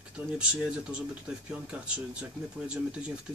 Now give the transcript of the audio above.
Kto nie przyjedzie, to żeby tutaj w Pionkach, czy jak my pojedziemy tydzień w tydzień.